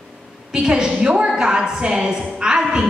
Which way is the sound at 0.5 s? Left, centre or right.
Centre.